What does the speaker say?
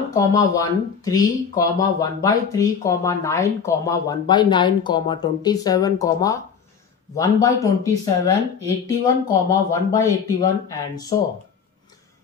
Comma 1, 3, comma 1 by 3, comma 9, comma 1 by 9, comma 27, comma 1 by 27, 81, comma 1 by 81 and so on.